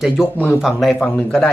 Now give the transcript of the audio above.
จะยกมือฝั่งใดฝั่งหนึ่งก็ได้